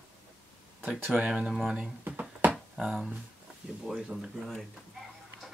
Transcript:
It's like 2 a.m. in the morning. Your boy's on the grind.